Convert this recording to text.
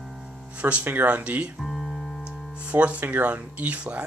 First finger on D, fourth finger on E flat.